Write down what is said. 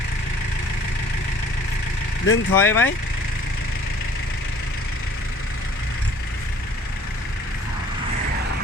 ดึงถอยไหม